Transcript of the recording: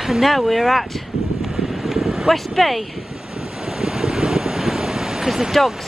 And now we're at Westbay, because the dogs